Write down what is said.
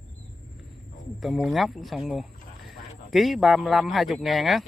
Tôi mua nhóc xong mua ký 35 20 ngàn á.